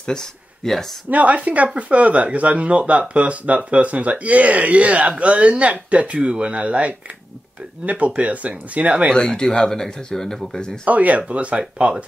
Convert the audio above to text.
This? Yes. No, I think I prefer that because I'm not that person. That person who's like, yeah, I've got a neck tattoo and I like nipple piercings. You know what I mean? Although you do have a neck tattoo and nipple piercings. Oh yeah, but that's like part of the